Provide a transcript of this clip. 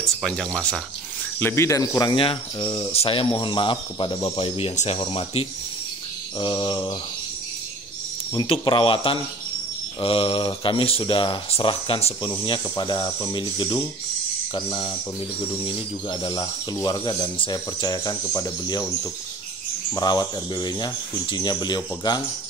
Sepanjang masa. Lebih dan kurangnya saya mohon maaf kepada Bapak Ibu yang saya hormati. Untuk perawatan kami sudah serahkan sepenuhnya kepada pemilik gedung, karena pemilik gedung ini juga adalah keluarga dan saya percayakan kepada beliau untuk merawat RBW-nya. Kuncinya beliau pegang.